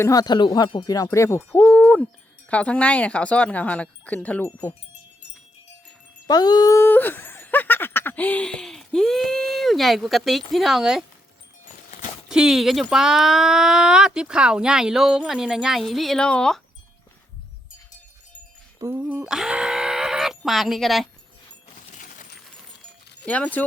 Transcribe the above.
ขึ้นฮอดทะลุฮอดผู้พี่น้องผู้เด้ผู้พูนเข้าทางในนะเข้าซ่อนเข้าหาแล้วขึ้นทะลุผู้ ปื้อ ฮิ้วใหญ่กว่ากระติกพี่น้องเอ้ย ขี่กันอยู่ป้าติบเข่าใหญ่ลงอันนี้นะใหญ่อีหลีหรอ ปูอาดหมากนี่ก็ได้ เดี๋ยวมันชุ